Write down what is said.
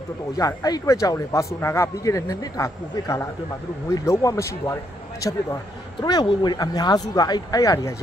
တော်တော်ရတယ်။အဲ့ဒီအတွက်ကြောင့်လေဘာစီလိုနာကပြီးခဲ့တဲ့2နှစ်တာကိုဗစ်ကာလအတွင်းမှာသူတို့ငွေလုံးဝမရှိသွားတဲ့အချက်ဖြစ်သွားတာ။သူတို့ရဲ့ဝင်ငွေတွေအများစုကအဲ့အရာတွေက